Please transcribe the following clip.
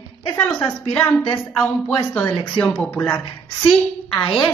Es a los aspirantes a un puesto de elección popular. Sí, a